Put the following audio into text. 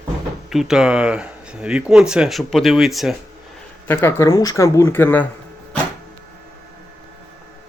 Тут віконце, щоб подивитися. Така кормушка бункерна.